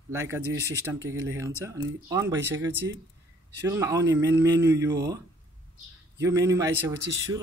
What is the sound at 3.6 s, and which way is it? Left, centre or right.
Speech, centre.